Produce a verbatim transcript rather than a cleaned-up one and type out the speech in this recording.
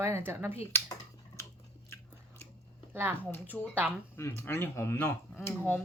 ไว้นะเจ้าน้ำพริก ลากหอมชูตำ อืมอันนี้หอมเนาะ อืมหอม